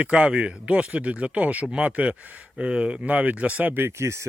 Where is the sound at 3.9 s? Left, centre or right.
Right.